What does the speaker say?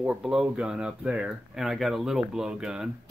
Blowgun up there, and I got a little blowgun.